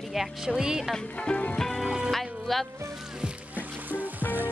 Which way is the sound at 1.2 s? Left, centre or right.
Left.